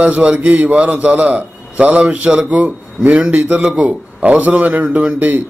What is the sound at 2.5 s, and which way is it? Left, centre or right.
A man's voice, right.